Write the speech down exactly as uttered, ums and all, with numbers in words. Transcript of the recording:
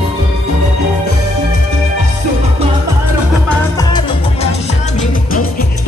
Sumak mamaru kumamaru kuyashami.